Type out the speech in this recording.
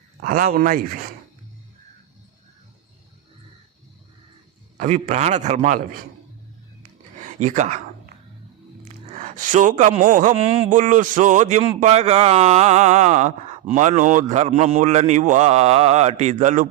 అలా ఉన్నాయి ఇవి. అవి ప్రాణధర్మాలవి. ఇక శోకమోహంబులు శోధింపగా మనోధర్మములని వాటి.